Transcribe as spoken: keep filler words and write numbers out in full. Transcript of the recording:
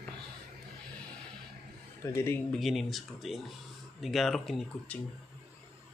Nah, jadi begini nih, seperti ini. Digaruk ini kucing.